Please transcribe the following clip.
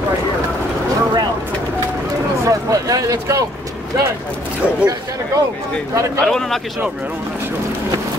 Right here. Turn around. Start playing. Hey, let's go. Guys, you guys gotta go. Gotta go. I don't want to knock your shit over. I don't want to knock your shit over.